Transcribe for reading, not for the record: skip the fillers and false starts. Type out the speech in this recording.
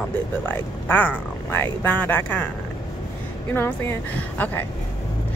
It, but like bomb, like bomb.com. You know what I'm saying? Okay.